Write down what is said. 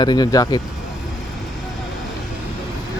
Rin yung jacket.